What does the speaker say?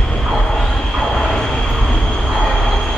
(no speech)